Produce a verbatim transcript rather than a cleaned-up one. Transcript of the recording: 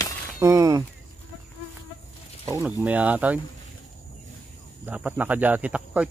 Mm. Oh, nagmayata. Dapat naka-jacket ako.